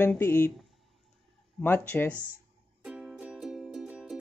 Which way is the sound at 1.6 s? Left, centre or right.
Left.